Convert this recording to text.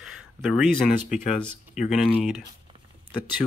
The reason is because you're going to need the two